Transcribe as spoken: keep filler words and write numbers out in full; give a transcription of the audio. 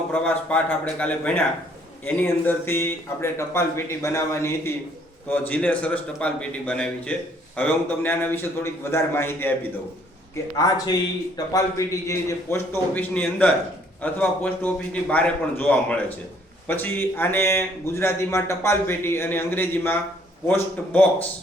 પ્રવાસ પાઠ આપણે કાલે ભણ્યા, એની અંદરથી આપણે ટપાલ પેટી બનાવવાની હતી, તો જીલે સરસ ટપાલ પેટી બનાવી છે. હવે હું તમને આના વિશે થોડીક વધારે માહિતી આપી દઉં કે આ છે એ ટપાલ પેટી જે જે પોસ્ટ ઓફિસની અંદર અથવા પોસ્ટ ઓફિસની બહારે પણ જોવા મળે છે. પછી આને ગુજરાતીમાં ટપાલ પેટી અને અંગ્રેજીમાં પોસ્ટ બોક્સ.